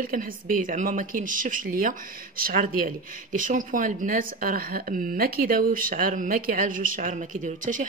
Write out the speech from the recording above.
كنحس به زعما ما كينشفش ليا الشعر ديالي. Les shampoings البنات راه ما كيداويو الشعر، ما كيعالجوا الشعر، ما كيديروا حتى شي.